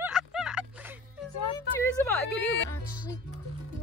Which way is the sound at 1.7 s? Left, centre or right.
Centre.